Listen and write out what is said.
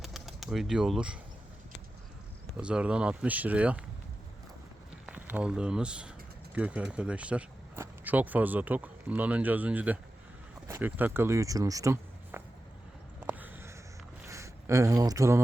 Video olur. Pazardan 60 liraya aldığımız gök arkadaşlar. Çok fazla tok. Bundan önce az önce de gök takkalıyı uçurmuştum. Evet, ortalama.